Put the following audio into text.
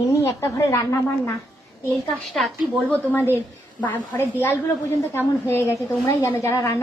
এমনি একটা ঘরে রান্না বান্না, তেল কাজটা কি বলবো তোমাদের, বা ঘরের দেয়ালগুলো পর্যন্ত কেমন হয়ে গেছে তোমরাই জানো যারা রান্না।